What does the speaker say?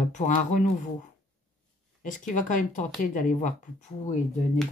Pour un renouveau. Est-ce qu'il va quand même tenter d'aller voir Poupou et de négocier?